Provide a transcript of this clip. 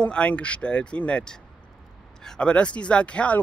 Eingestellt, wie nett. Aber dass dieser Kerl